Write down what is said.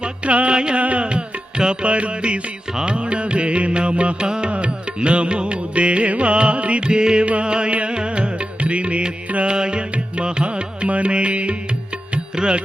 ವಕ್ತ್ರಾಯ ಕಪರ್ದಿ ಸ್ಥಾಣವೇ ನಮಃ. ನಮೋ ದೇವಾದಿದೇವಾಯ ತ್ರಿನೇತ್ರಾಯ ಮಹಾತ್ಮನೇ.